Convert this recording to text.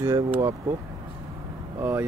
जो है वो आपको।